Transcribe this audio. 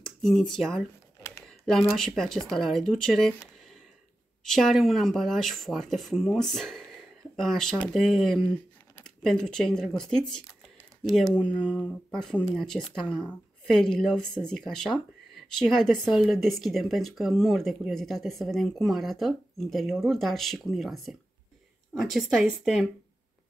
Inițial. L-am luat și pe acesta la reducere și are un ambalaj foarte frumos, așa de pentru cei îndrăgostiți. E un parfum din acesta Fairy Love, să zic așa. Și haide să-l deschidem, pentru că mor de curiozitate să vedem cum arată interiorul, dar și cum miroase. Acesta este